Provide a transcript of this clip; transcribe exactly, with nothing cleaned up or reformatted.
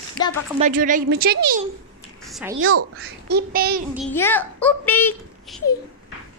Dah pakai baju raya macam ni. Saya Iping, dia Uping.